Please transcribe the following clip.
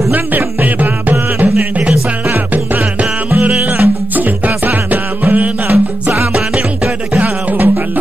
Nan ne baban ne sarakuna na murna, cikin ƙasa na murna, zamanin ka da kyawu.